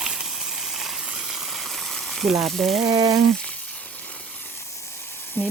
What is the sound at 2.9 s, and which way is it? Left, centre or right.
Frying, right.